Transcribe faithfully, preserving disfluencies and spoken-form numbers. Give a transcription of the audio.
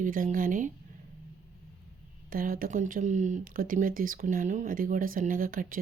ఈ విధంగానే. తర్వాత కొంచెం కొత్తిమీర తీసుకున్నాను, అది కూడా సన్నగా కట్.